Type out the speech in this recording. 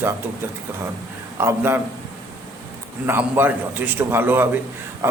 জাতক জাতিকা হন, আপনার নাম্বার যথেষ্ট ভালো হবে।